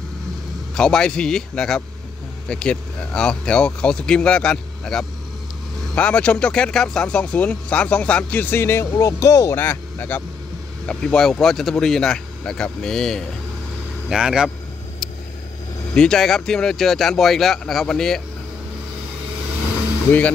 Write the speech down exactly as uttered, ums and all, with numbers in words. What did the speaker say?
เขาบายสีนะครับ จะเขตเอาแถวเขาสุกิมก็แล้วกันนะครับ พามาชมเจ้าแคทครับสามสองศูนย์ สามสองสาม จี ซี ในโลโก้นะนะครับ กับพี่บอยหกร้อยจันทบุรีนะนะครับนี่ งานครับ ดีใจครับที่มาเจออาจารย์บอยอีกแล้วนะครับ วันนี้ คุยกัน